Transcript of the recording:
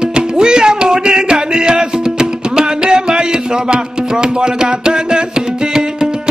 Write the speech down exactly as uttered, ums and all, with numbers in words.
We are modern Ghanaians. My name is Soba from Bolgatanga City.